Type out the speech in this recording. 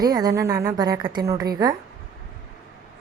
ಅದನ್ನು ನಾನು ಬರ್ಯಾಕತ್ತೀನಿ ನೋಡ್ರಿ ಈಗ.